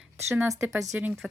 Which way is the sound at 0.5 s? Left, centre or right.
Right.